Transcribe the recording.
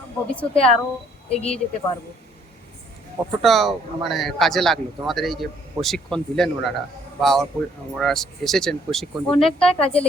ভবিষ্যতে আরও এগিয়ে যেতে পারবো। কতটা মানে কাজে লাগলো তোমাদের এই যে প্রশিক্ষণ দিলেন ওনারা বা ওনারা এসেছেন প্রশিক্ষণ দিতে? অনেকটাই কাজে।